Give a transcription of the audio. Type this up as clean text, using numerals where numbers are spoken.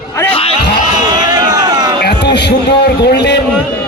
এত সুন্দর গোল্ডেন।